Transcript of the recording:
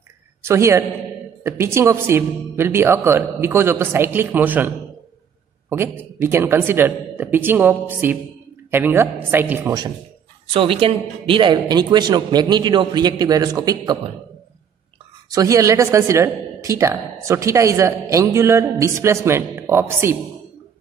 So here the pitching of ship will be occur because of the cyclic motion. Okay, we can consider the pitching of ship having a cyclic motion. So we can derive an equation of magnitude of reactive gyroscopic couple. So here let us consider theta. So theta is a angular displacement of ship.